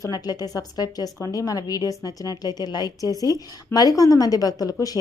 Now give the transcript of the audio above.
చూస్తున్నట్లయితే సబ్స్క్రైబ్ చేసుకోండి. మన వీడియోస్ నచ్చినట్లయితే లైక్ చేసి మరికొంతమంది భక్తులకు షేర్.